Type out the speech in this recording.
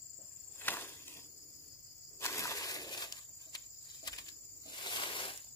(no speech)